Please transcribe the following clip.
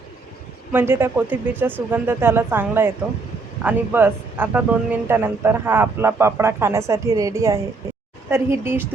म्हणजे त्या कोथिंबीरचा सुगंध त्याला चांगला येतो. आणि बस, आता 2 मिनिटानंतर हा आपला पापडा खाण्यासाठी रेडी आहे. तर ही डिश.